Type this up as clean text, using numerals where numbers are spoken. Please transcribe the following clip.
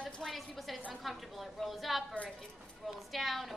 The point is, people said it's uncomfortable. It rolls up or it rolls down.